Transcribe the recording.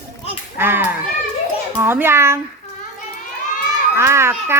หอมยัง